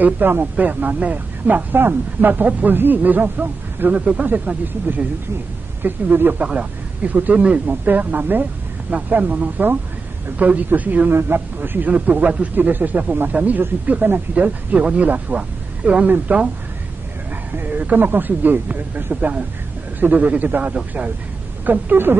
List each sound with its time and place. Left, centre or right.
0.0 s a man's voice: right
6.4 s speech: right
11.1 s a man's voice: right
11.9 s speech: right
17.6 s speech: right